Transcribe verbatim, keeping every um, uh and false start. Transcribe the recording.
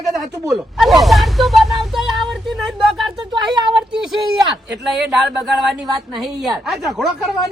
સાચું બોલો. અલે દાળ તો બનાવતોય આવડતી નહીં, બગાડતો તો અહીં આવડતી છે યાર. એટલે એ દાળ બગાડવાની વાત નહીં યાર. આ ઝઘડો કરવાની.